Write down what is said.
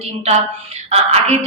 টিমটা আগের।